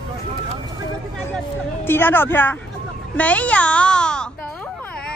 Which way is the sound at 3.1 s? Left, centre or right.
Centre.